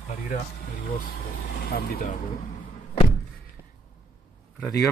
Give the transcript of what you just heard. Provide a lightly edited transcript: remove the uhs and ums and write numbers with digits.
Apparirà il vostro abitacolo.